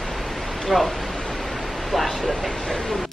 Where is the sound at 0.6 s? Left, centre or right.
Centre.